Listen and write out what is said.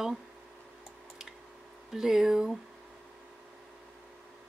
Blue.